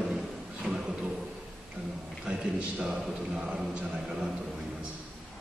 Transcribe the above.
にそんなことを体験したことがあるんじゃないかなと思います。